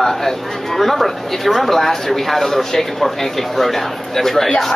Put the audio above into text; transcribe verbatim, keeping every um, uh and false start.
Uh, remember, if you remember last year, we had a little shake and pour pancake throwdown. That's right. Yeah.